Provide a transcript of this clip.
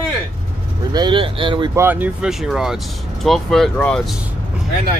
We made it, and we bought new fishing rods, 12-foot rods. And